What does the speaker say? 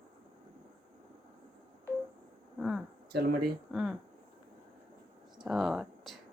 ಚಾಲು ಮಾಡಿ. ಸ್ಟಾರ್ಟ್.